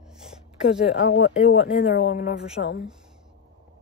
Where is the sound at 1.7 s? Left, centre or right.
Left.